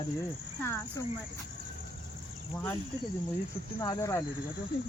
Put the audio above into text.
अरे. हा, सोमवारी. मग आलते कधी? मग ही सुट्टीनं आल्यावर आली होती का तू?